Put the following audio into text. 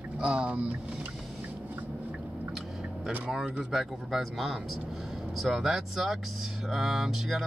Then tomorrow he goes back over by his mom's. So that sucks. She got